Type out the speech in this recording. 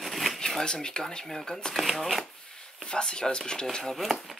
Ich weiß nämlich gar nicht mehr ganz genau, was ich alles bestellt habe.